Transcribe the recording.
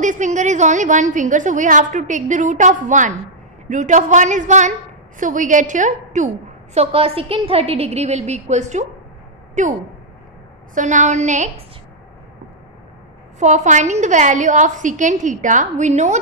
This finger is only one finger, so we have to take the root of 1. Root of 1 is 1, so we get here 2. So cosecant 30 degree will be equals to 2. So now next, for finding the value of secant theta, we know